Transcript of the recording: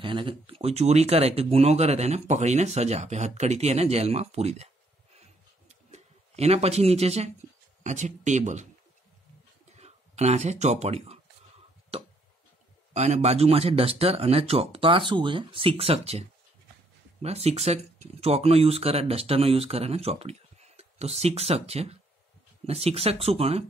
એને કોઈ ચોરી કરે કે ગુનો કરે તો એને પકડીને સજા આપે, હથકડીથી એને જેલમાં પૂરી દે. એના પછી નીચે છે, આ છે ટેબલ અને આ છે ચોપડીઓ. તો અને બાજુમાં છે ડસ્ટર અને ચોક. તો આ શું છે? શિક્ષક છે, બરાબર? શિક્ષક ચોકનો યુઝ કરે, ડસ્ટરનો યુઝ કરે અને ચોપડીઓ. તો શિક્ષક છે અને શિક્ષક શું કરે?